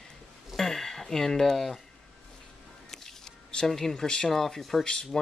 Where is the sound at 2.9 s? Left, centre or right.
Centre.